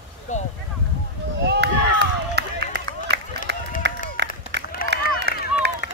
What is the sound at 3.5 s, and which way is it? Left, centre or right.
Run, right.